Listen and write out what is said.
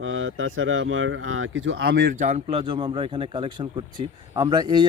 তাছাড়া আমার কিছু আমের জার্মপ্লাজম আমরা এখানে কালেকশন করছি। আমরা এই